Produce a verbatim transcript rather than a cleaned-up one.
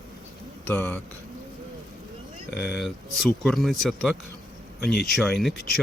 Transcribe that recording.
Так. Е, цукорниця, так? А ні, чайник.